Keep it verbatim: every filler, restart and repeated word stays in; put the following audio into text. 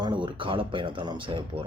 ஒரு காலப்பயணத்தை நாம் செய்ய போகிறோம்.